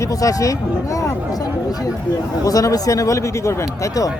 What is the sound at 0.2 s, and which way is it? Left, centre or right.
Speech, left.